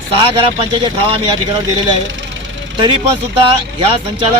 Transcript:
6 ग्रामपंचायतीचे ठराव आम्ही या ठिकाणावर दिलेले आहे, तरी पण सुद्धा ह्या संचालक.